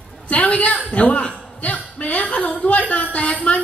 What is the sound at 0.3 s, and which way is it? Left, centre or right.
Speech, left.